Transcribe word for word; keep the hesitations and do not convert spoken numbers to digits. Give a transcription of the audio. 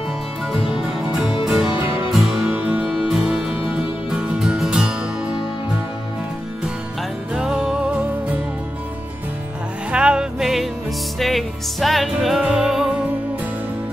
I know I have made mistakes, I know.